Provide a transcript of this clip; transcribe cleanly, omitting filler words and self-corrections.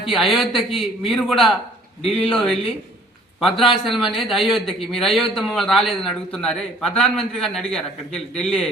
అయోధ్యకి మీరు కూడా ఢిల్లీలో వెళ్ళి భద్రాచలం అనేది అయోధ్యకి, మీరు అయోధ్య మమ్మల్ని రాలేదని అడుగుతున్నారే, ప్రధానమంత్రి గారిని అడిగారు అక్కడికి వెళ్ళి ఢిల్లీ.